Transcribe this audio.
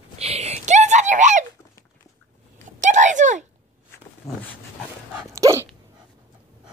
Get inside your bed! Get Lazy Boy! Get it!